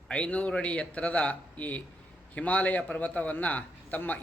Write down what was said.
500 ಅಡಿ ಎತ್ತರದ ಈ ಹಿಮಾಲಯ ಪರ್ವತವನ್ನು ತಮ್ಮ.